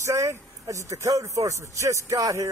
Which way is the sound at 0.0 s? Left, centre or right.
Right.